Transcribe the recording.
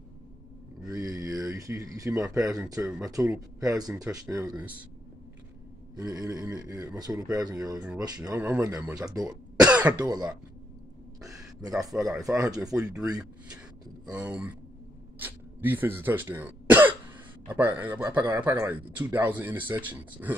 Yeah. You see my total passing touchdowns and my total passing yards and rushing. I don't run that much. I throw a lot. Like I got 543 defensive touchdown. I probably got like 2,000 interceptions.